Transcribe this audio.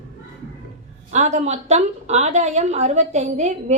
ஆக மொத்தம் ஆதாயம் 65.